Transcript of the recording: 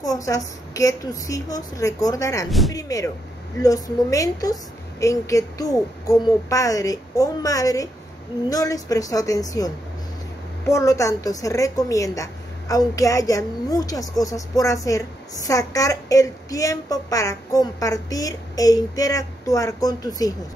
Cosas que tus hijos recordarán. Primero, los momentos en que tú como padre o madre no les prestó atención. Por lo tanto, se recomienda, aunque haya muchas cosas por hacer, sacar el tiempo para compartir e interactuar con tus hijos.